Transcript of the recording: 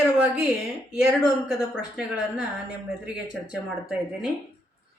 ನೇರವಾಗಿ 2 ಅಂಕದ ಪ್ರಶ್ನೆಗಳನ್ನು ನಿಮ್ಮ ಎದುರಿಗೆ ಚರ್ಚೆ ಮಾಡ್ತಾ ಇದ್ದೀನಿ.